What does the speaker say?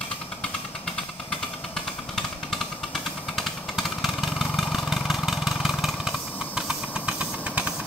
(no speech)